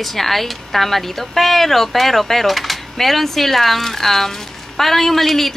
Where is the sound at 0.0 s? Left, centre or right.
Centre.